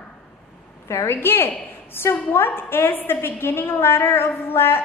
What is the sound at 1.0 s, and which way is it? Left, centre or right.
A woman's voice, left.